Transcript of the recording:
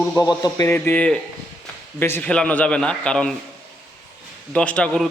গোবর তো পেরে দিয়ে বেশি ফেলানো যাবে না, কারণ 10টা গরু।